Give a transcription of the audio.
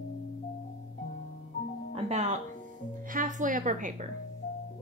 About halfway up our paper.